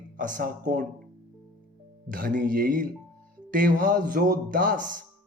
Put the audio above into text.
असा कोण? धनी येईल तेव्हा जो दास.